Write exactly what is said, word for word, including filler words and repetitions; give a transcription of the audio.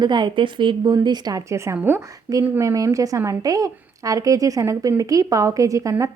ముందుగా అయితే sweet boondi start చేసాము. దీనికి మేము ఏం చేసామంటే అర కేజీ శనగపిండికి పావు కేజీ కన్నా.